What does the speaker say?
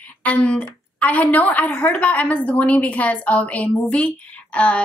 And I'd heard about MS Dhoni because of a movie.